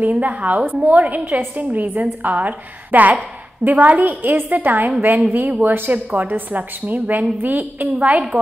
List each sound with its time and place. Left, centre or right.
0.0 s a woman's voice: right